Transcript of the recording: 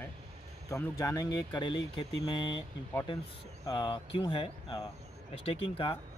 तो हम लोग जानेंगे करेले की खेती में इम्पोर्टेंस क्यों है स्टेकिंग का।